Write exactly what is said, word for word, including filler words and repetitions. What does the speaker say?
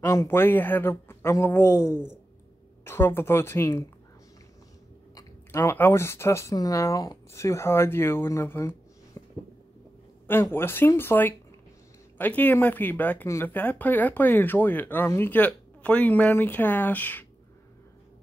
I'm way ahead of, I'm level twelve or thirteen. Um, I was just testing it out, see how I do and everything. And it seems like I gave my feedback, and I play, I play enjoy it. Um, you get free money cash.